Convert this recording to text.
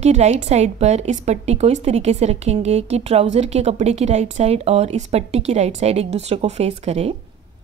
की right side पर इस पट्टी को इस तरीके से रखेंगे कि ट्राउज़र के कपड़े की राइट साइड और इस पट्टी की राइट साइड एक दूसरे को फेस करे।